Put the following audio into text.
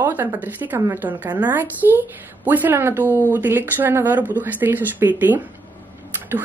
Όταν παντρευτήκαμε με τον Κανάκη, που ήθελα να του τυλίξω ένα δώρο που του είχα στείλει στο σπίτι. Του